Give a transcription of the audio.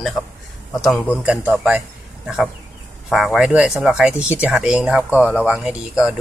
นะครับก็ต้องลุ้นกันต่อไปนะครับ ฝากไว้ด้วยสำหรับใครที่คิดจะหัดเองนะครับ ก็ระวังให้ดีก็ดู